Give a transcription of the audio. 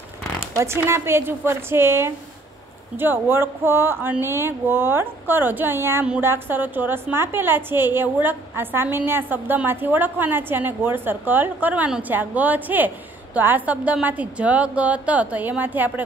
પછીના પેજ ઉપર છે, જો ઓળખો અને ગોળ કરો. જો અહીંયા મૂળાક્ષરો ચોરસમાં આપેલા છે, એ ઓળખ આ સામેના શબ્દમાંથી ઓળખવાના છે અને ગોળ સર્કલ કરવાનું છે. આ ગ છે, તો આ શબ્દમાંથી જ ગ ત, તો એમાંથી આપણે